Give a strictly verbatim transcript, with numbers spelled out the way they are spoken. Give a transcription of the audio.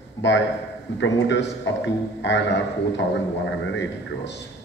By the promoters up to I N R four thousand one hundred eighty crores.